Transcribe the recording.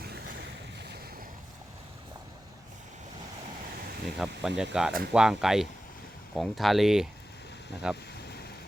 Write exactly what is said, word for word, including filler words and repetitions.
นี่ครับบรรยากาศอันกว้างไกล ของทะเล นะครับ